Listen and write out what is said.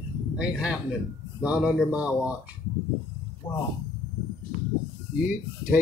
Ain't happening. Not under my watch. Well, You take.